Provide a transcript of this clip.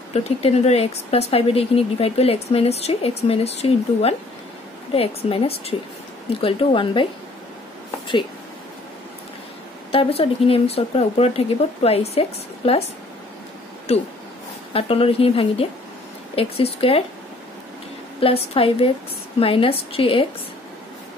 তো ঠিক তেনেদৰে এক্স প্লাছ ফাইভেদি এইখিনিক ডিভাইড কৰিলে x minus three, x minus three into one, x minus three equal to 1 by 3। তাৰপিছত এইখিনি আমি চল্ভ কৰা, ওপৰত থাকিব twice x plus two আৰু তলত এইখিনি ভাঙি দিয়া, x square plus five x minus three x।